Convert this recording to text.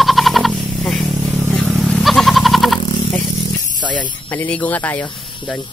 So ayun, maliligo nga tayo doon.